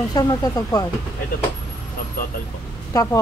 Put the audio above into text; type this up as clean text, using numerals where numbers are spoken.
Saan matatagpuan? Ito po, subtotal po. Tapos,